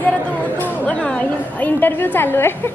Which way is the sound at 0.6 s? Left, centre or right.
Centre.